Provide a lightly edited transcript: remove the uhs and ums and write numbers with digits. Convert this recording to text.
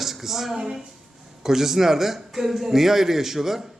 Kız. Evet. Kocası nerede? Köyde. Niye ayrı yaşıyorlar?